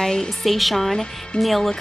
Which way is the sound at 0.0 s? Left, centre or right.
Centre.